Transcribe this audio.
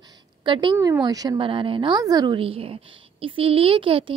Cutting में moisture बना रहना ज़रूरी है। इसीलिए कहते